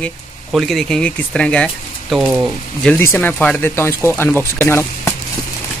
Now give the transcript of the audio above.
खोल के देखेंगे किस तरह का है। तो जल्दी से मैं फाड़ देता हूँ इसको, अनबॉक्स करने वाला हूँ।